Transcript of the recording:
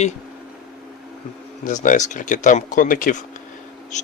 Не знаю, скільки там коників.